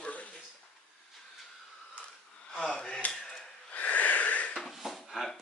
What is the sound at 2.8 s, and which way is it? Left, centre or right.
Speech, left.